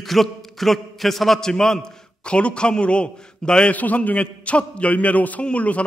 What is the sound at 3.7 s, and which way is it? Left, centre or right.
A man's voice, left.